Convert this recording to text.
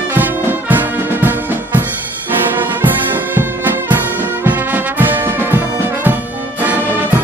(no speech)